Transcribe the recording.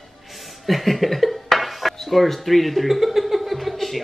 Score is 3-3. She